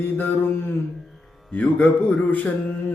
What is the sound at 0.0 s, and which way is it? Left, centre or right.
Music, left.